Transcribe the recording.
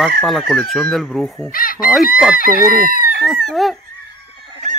Para la colección del brujo. ¡Ay, patoro!